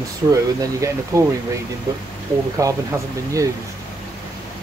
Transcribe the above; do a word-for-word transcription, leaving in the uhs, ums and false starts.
Through, and then you're getting a chlorine reading, but all the carbon hasn't been used.